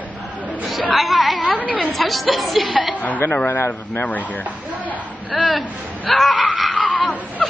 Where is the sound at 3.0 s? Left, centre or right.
Left.